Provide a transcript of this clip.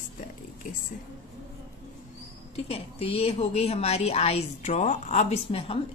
इस तरीके से, ठीक है। तो ये हो गई हमारी आईज ड्रॉ। अब इसमें हम